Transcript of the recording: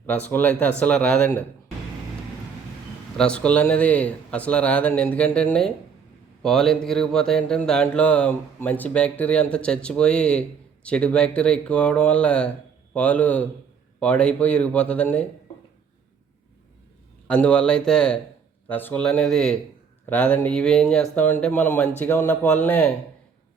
రసగుల్లా అయితే అస్సలు రాదండి. రసగుల్లా అనేది అసలు రాదండి. ఎందుకంటే అండి, పాలు ఎందుకు ఇరిగిపోతాయంటే దాంట్లో మంచి బ్యాక్టీరియా అంతా చచ్చిపోయి చెడు బ్యాక్టీరియా ఎక్కువ అవడం వల్ల పాలు పాడైపోయి ఇరిగిపోతుందండి. అందువల్ల అయితే రసగుల్లా అనేది రాదండి. ఇవి ఏం చేస్తామంటే మనం మంచిగా ఉన్న పాలనే.